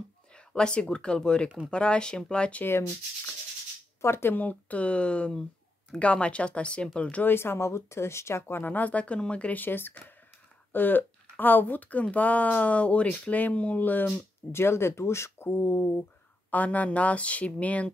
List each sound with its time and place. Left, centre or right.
0.5 s speech: centre
4.0 s speech: left
4.4 s speech: left
7.2 s speech: left
8.5 s speech: left
9.6 s speech: left
14.5 s speech: left
16.4 s speech: left